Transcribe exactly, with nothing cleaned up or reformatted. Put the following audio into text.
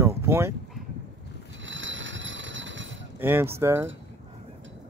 On point. Amstel.